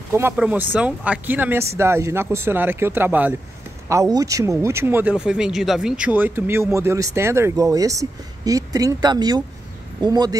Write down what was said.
Com uma promoção aqui na minha cidade, na concessionária que eu trabalho. O último modelo foi vendido a 28 mil, modelo Standard, igual esse, e 30 mil o modelo.